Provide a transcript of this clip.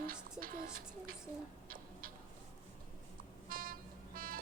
Değiştir, değiştir güzelim.